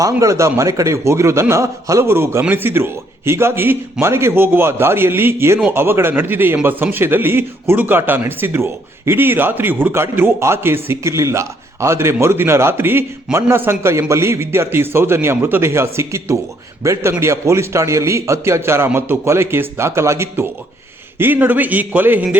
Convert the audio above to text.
ಪಾಂಗಳದ ಮನೆ ಕಡೆ ಹೋಗಿರುವುದನ್ನ ಹಲವರು ಗಮನಿಸಿದ್ರು. ಹೀಗಾಗಿ ಮನೆಗೆ ಹೋಗುವ ದಾರಿಯಲ್ಲಿ ಏನೋ ಅವಘಡ ನಡೆದಿದೆ ಎಂಬ ಸಂಶಯದಲ್ಲಿ ಹುಡುಕಾಟ ನಡೆಸಿದ್ರು. ಇಡೀ ರಾತ್ರಿ ಹುಡುಕಾಡಿದ್ರೂ ಆಕೆ ಸಿಕ್ಕಿರಲಿಲ್ಲ. ಆದರೆ ಮರುದಿನ ರಾತ್ರಿ ಮಣ್ಣಸಂಕ ಎಂಬಲ್ಲಿ ವಿದ್ಯಾರ್ಥಿ ಸೌಜನ್ಯ ಮೃತದೇಹ ಸಿಕ್ಕಿತ್ತು. ಬೆಳ್ತಂಗಡಿಯ ಪೊಲೀಸ್ ಠಾಣೆಯಲ್ಲಿ ಅತ್ಯಾಚಾರ ಮತ್ತು ಕೊಲೆ ಕೇಸ್ ದಾಖಲಾಗಿತ್ತು. ಈ ನಡುವೆ ಈ ಕೊಲೆ ಹಿಂದೆ